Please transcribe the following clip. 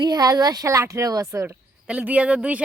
2000 সালে 18 বছর, তাহলে 2002।